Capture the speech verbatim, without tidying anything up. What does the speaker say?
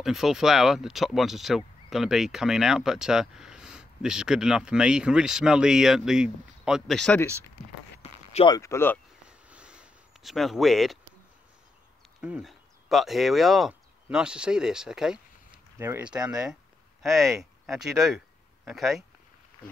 In full flower. The top ones are still gonna be coming out, but uh, this is good enough for me. You can really smell the, uh, the uh, they said it's joked, but look, it smells weird. Mm. But here we are. Nice to see this, okay? There it is down there. Hey, how do you do? Okay.